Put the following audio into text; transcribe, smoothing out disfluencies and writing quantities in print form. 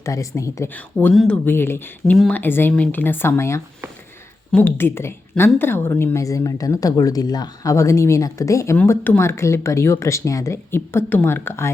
ಸ್ನೇಹಿತರೆ. ಒಂದು ವೇಳೆ ನಿಮ್ಮ ಅಸೈನ್ಮೆಂಟಿನ ಸಮಯ ಮುಗ್ದಿದ್ರೆ ನಂತರ ಅವರು ನಿಮ್ಮ ಅಸೈನ್ಮೆಂಟನ್ನು ತಗೊಳ್ಳೋದಿಲ್ಲ. ಆವಾಗ ನೀವೇನಾಗ್ತದೆ, 80 ಮಾರ್ಕಲ್ಲಿ ಬರೆಯುವ ಪ್ರಶ್ನೆ ಆದರೆ 20 ಮಾರ್ಕ್.